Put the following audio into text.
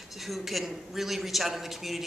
Who can really reach out in the community.